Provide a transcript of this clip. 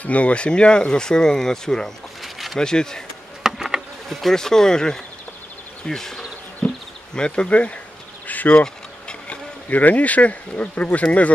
Нова сім'я заселена на цю рамку. Значить, використовуємо вже ті ж методи, що і раніше. От, припустимо, ми